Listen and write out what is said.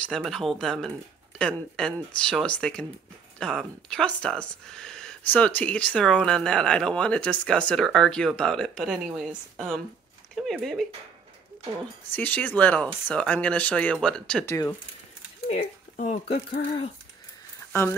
Them and hold them and show us they can trust us. So to each their own on that. I don't want to discuss it or argue about it. But anyways, come here, baby. Oh, see, she's little, so I'm going to show you what to do. Come here. Oh, good girl.